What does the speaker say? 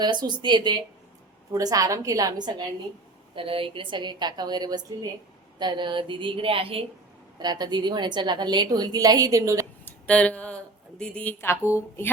सुस्ती येते. थोडासा आराम केला आम्ही सगळ्यांनी. तर इकडे सगळे काका वगैरे बसलेले. तर दीदी इकडे आहे. तर आता दीदी म्हणे चल, आता लेट होईल तिलाही दिंडोरी. तर दीदी, काकू ह्या.